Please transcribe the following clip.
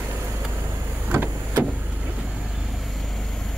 (no speech)